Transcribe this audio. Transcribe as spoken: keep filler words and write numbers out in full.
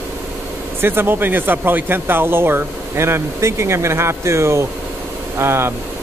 Since I'm opening this up probably ten thou lower, and I'm thinking I'm gonna have to um,